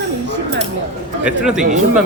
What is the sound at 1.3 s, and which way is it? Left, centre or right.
Speech, centre.